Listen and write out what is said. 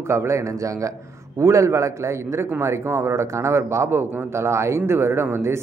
திமுகவில் இணைஞ்சாங்க. ஊழல் வழக்கில் இந்திரகுமாரிக்கும் அவரோட கணவர் பாபுவுக்கும் தலா 5 வருடம் வந்து